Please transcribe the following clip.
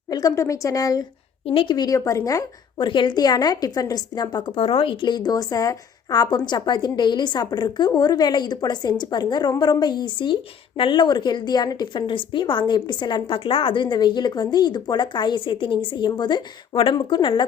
Welcome to my channel. இன்றைக்கி video பாருங்கள், ஒரு ஹெல்த்தியான டிஃபன் ரெசிபி தான் பார்க்க போகிறோம். இட்லி, தோசை, ஆப்பம், சப்பாத்தின்னு டெய்லி சாப்பிட்றதுக்கு ஒரு வேளை இது போல் செஞ்சு பாருங்கள். ரொம்ப ரொம்ப ஈஸி, நல்ல ஒரு ஹெல்த்தியான டிஃபன் ரெசிபி. வாங்க எப்படி செய்யலான்னு பார்க்கலாம். அதுவும் இந்த வெயிலுக்கு வந்து இது போல் காயை சேர்த்து நீங்கள் செய்யும்போது உடம்புக்கும் நல்லா